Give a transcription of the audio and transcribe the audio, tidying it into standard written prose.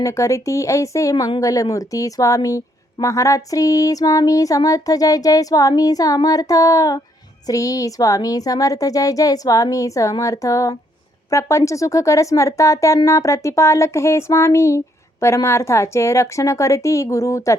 करीती ऐसे मंगलमूर्ती स्वामी महाराज. श्री स्वामी समर्थ जय जय स्वामी समर्थ. श्री स्वामी समर्थ जय जय स्वामी समर्थ. प्रपंच सुख कर स्मरता त्यांना प्रतिपालक हे स्वामी. परमार्थाचे रक्षण करती गुरु.